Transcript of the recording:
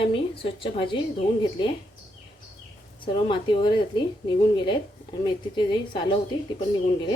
मी स्वच्छ भाजी धुवून घेतली आहे. सर्व माती वगैरे त्यातली निघून गेले आहेत आणि मेथीचे जे सालं होती ती पण निघून गेले.